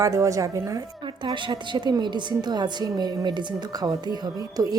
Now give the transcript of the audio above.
দেওয়া যাবে না। আর তার সাথে সাথে মেডিসিন তো আছেই, মেডিসিন তো খাওয়াতেই হবে। তো।